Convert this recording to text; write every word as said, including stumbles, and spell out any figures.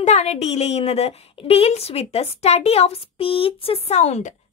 എന്താണ് deal ചെയ്യുന്നത്? Deals with study of speech sound.